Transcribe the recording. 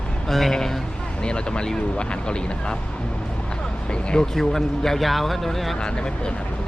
เออ วันนี้เราจะมารีวิวอาหารเกาหลีนะครับอ่ะเป็นยังไง ดูคิวกันยาวๆครับดูนี่ฮะ ร้านยังไม่เปิดครับ